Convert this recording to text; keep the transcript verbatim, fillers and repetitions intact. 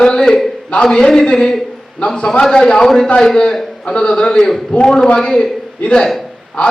ಅದರಲ್ಲಿ ನಾವು ಏನಿದ್ದೀರಿ, ನಮ್ಮ ಸಮಾಜ ಯಾವ ರೀತಿ ಇದೆ ಅನ್ನೋದು ಅದರಲ್ಲಿ ಪೂರ್ಣವಾಗಿ ಇದೆ.